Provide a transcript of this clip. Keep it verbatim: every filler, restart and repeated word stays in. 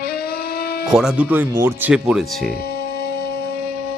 কড়া দুটোই মরচে পড়েছে।